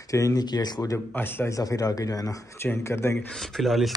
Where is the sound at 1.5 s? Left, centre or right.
Left.